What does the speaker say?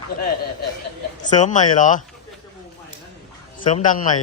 เสริมใหม่เหรอ เสริมดังใหม่